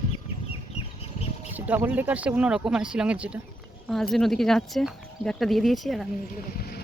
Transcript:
Double decker সে অন্যরকম, আর শিলংয়ের যেটা। Husband ওদিকে যাচ্ছে, ব্যাগটা দিয়ে দিয়েছি, আর আমি এগুলো।